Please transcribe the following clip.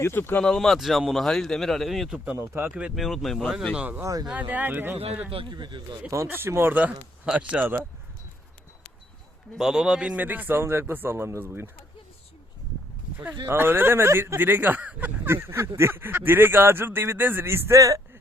YouTube kanalıma atacağım bunu. Halil Demiralev'in YouTube kanalı. Takip etmeyi unutmayın Murat Bey. Aynen abi, aynen abi. Hadi hadi. Duydun mu? Öyle takip ediyoruz abi. Tontişim orada aşağıda. Balona binmedik, salıncakta sallanıyoruz bugün. Fakir. Ha öyle deme, direkt ağacın dibindesin. İste.